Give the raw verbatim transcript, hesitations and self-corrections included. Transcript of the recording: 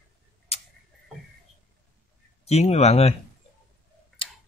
Chiến các bạn ơi.